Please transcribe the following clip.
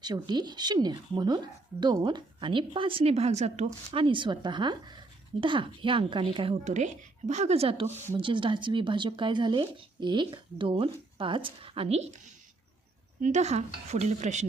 शेवटी 0, म्हणून 2 आणि 5ने भाग जातो आणि स्वतः 10 ह्या अंकाने काय होतो रे? भाग जातो. म्हणजेच 10चे विभाजक काय झाले? 1, 2, 5 आणि 10. पुढील प्रश्न.